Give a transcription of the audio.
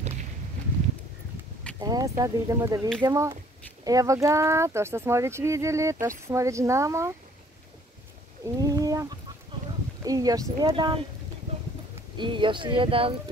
E, sad idemo da vidimo. Evo ga, to što smo već vidjeli, to što smo već znamo. I još jedan. I još jedan.